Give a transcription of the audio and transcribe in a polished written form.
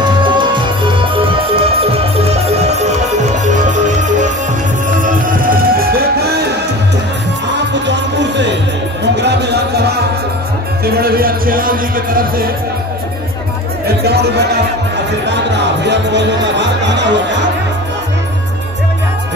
देखें आप जौनपुर से मुंगरा विधानसभा से बड़े भैया अच्छेलाल जी की तरफ से 51 रुपए का आशीर्वाद रहा। भैया को बहुत बहुत आभार। कहना हुआ क्या?